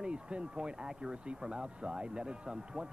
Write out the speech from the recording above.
Pinpoint accuracy from outside netted some 20.